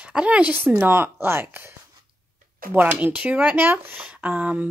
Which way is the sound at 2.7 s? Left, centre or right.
Right.